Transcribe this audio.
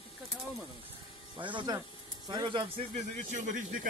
Dikkate almadınız. Sayın hocam, siz bizi 3 yıldır hiç dikkat